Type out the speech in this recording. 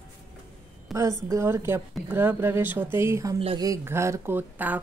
बस और क्या, गृह प्रवेश होते ही हम लगे घर को ताक।